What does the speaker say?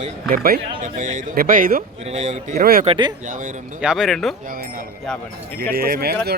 70. 75. 75. 21. 21. 52. 52. 54. 54. ఏమేం.